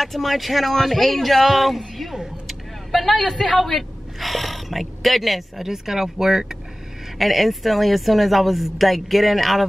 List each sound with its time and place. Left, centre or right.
0.0 s speech: centre
2.4 s vehicle: centre
3.5 s speech: centre
5.6 s speech: centre
7.2 s speech: centre